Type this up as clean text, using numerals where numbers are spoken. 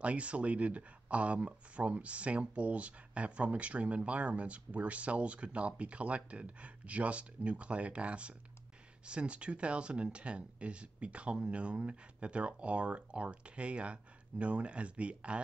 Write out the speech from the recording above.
Isolated from samples from extreme environments where cells could not be collected, just nucleic acid. Since 2010, it has become known that there are archaea known as the